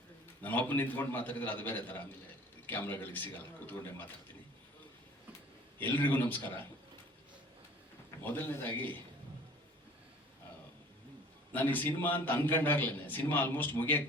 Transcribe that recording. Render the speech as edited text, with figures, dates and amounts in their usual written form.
ನಾನು ಒಬ್ಬ ನಿಂತ್ಕೊಂಡು ಮಾತಾಡಿದ್ರೆ ಅದು ಬೇರೆ ಥರ, ಆಮೇಲೆ ಕ್ಯಾಮ್ರಾಗಳಿಗೆ ಸಿಗಲ್ಲ, ಕೂತ್ಕೊಂಡೇ ಮಾತಾಡ್ತೀನಿ. ಎಲ್ರಿಗೂ ನಮಸ್ಕಾರ. ಮೊದಲನೇದಾಗಿ ನಾನು ಈ ಸಿನಿಮಾ ಅಂತ ಅನ್ಕೊಂಡಾಗ್ಲೇ, ಸಿನಿಮಾ ಆಲ್ಮೋಸ್ಟ್ ಮುಗಿಯಕ್ಕೆ.